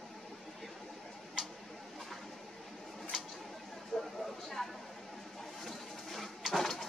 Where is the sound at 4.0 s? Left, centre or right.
Centre.